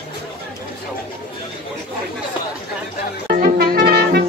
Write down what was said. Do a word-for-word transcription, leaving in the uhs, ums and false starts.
(no speech)